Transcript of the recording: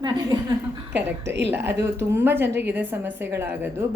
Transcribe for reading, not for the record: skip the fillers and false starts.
ನನಗೆ. ಕರೆಕ್ಟ್. ಇಲ್ಲ, ಅದು ತುಂಬ ಜನರಿಗೆ ಇದೇ ಸಮಸ್ಯೆಗಳಾಗೋದು.